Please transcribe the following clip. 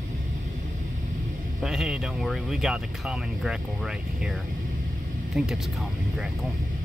But hey, don't worry, we got a common grackle right here. I think it's a common grackle.